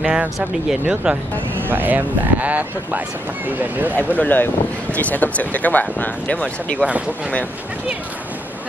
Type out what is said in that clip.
Nam sắp đi về nước rồi và em đã thất bại sắp mặt đi về nước. Em có đôi lời chia sẻ tâm sự cho các bạn mà nếu mà sắp đi qua Hàn Quốc không em?